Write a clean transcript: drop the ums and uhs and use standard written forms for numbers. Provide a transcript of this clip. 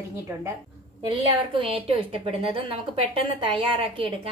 മൊരിഞ്ഞിട്ടുണ്ട്. എല്ലാവർക്കും ഏറ്റവും ഇഷ്ടപ്പെടുന്നതും നമുക്ക് പെട്ടെന്ന് തയ്യാറാക്കി എടുക്കാൻ.